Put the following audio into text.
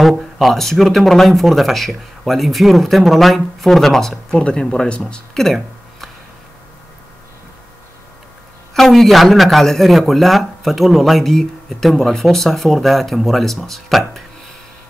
اهو، ال superior temporal line for the fascia وال inferior temporal line for the muscle، for the temporalis muscle كده يعني. أو يجي يعلمك على ال area كلها فتقول له والله دي ال temporal fossa for the temporalis muscle. طيب.